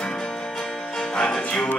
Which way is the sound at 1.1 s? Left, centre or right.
Left.